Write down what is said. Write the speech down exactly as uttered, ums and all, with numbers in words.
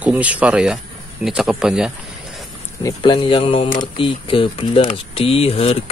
Kumis far ya. Ini cakep banget ya. Ini plan yang nomor tiga belas di harga.